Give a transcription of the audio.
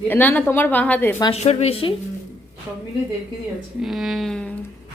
না না, তোমার বাঁ হাতে 500-র বেশি। সব মিলিয়ে 1.5 কেজি আছে।